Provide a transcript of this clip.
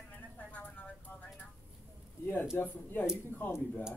Minutes. I have another call right now. Yeah, definitely. Yeah, you can call me back.